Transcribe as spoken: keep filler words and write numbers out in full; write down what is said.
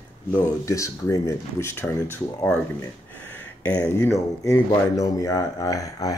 Little disagreement, which turned into an argument. And you know, anybody know me, I, I, I